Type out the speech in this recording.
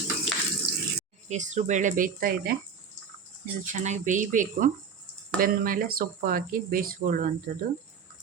ಹೆಸರು ಬೇಳೆ ಬೇಯ್ತಾ ಇದೆ. ಇದು ಚೆನ್ನಾಗಿ ಬೇಯಬೇಕು. ಬೆಂದ ಮೇಲೆ ಸೊಪ್ಪು ಹಾಕಿ ಬೇಯಿಸ್ಕೊಳ್ಳುವಂಥದ್ದು.